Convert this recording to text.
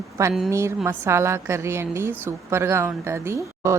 Paneer masala curry అండి. సూపర్గా ఉంటుంది.